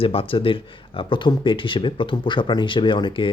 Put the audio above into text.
যে বাচ্চাদের প্রথম পেট হিসেবে, প্রথম পোষা প্রাণী হিসেবে অনেকে।